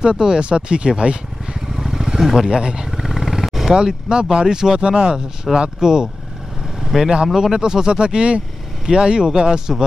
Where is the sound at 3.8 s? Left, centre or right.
Right.